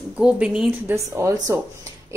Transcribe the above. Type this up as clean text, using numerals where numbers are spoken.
go beneath this also.